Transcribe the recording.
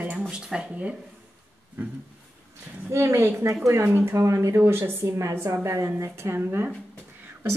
Most fehér. Némelyiknek olyan, mintha valami rózsaszín mázzal be lenne kenve. Az